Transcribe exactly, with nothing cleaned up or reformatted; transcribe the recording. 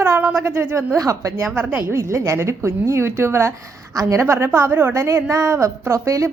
ആണോ എന്നൊക്കെ ചോദിച്ചു വന്നത്. അപ്പം ഞാൻ പറഞ്ഞു, അയ്യോ ഇല്ല, ഞാനൊരു കുഞ്ഞു യൂട്യൂബറാ. അങ്ങനെ പറഞ്ഞപ്പോൾ അവർ ഉടനെ എന്നാ പ്രൊഫൈൽ.